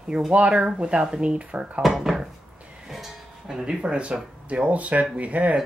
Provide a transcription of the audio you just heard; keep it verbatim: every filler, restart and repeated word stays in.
your water without the need for a colander. And the difference of the old set we had.